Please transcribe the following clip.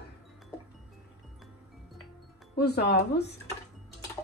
Os ovos.